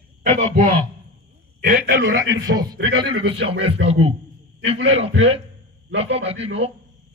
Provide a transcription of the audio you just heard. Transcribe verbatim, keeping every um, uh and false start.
Elle va boire. Et elle aura une force. Regardez le monsieur en escargot. Il voulait rentrer. La femme a dit non.